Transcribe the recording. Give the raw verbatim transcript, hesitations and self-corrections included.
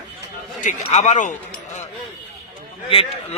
ঠিক আবারও গেট।